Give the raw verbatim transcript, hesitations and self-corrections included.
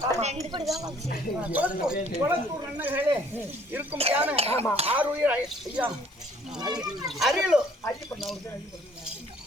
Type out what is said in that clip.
கொளத்தூர் கொளத்தூர் நன்னகரிலே இருக்கும் யானை ஆறுயிர் ஐ- ஐயா அரியலூர் ஐயப்பன், அவர் பேர் ஐயப்பன்.